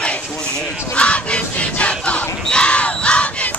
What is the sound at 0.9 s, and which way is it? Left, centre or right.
Battle cry, left.